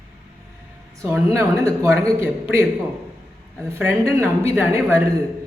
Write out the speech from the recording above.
சொன்ன உடனே இந்த குரங்குக்கு எப்படி இருக்கும்? அது ஃப்ரெண்டுன்னு நம்பி தானே வருது.